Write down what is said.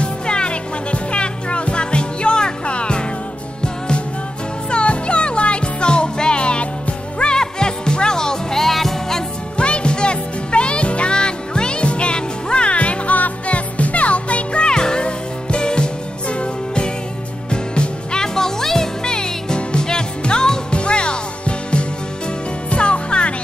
Ecstatic when the cat throws up in your car. So if your life's so bad, grab this Brillo pad and scrape this baked-on grease and grime off this filthy grill. And believe me, it's no thrill. So honey,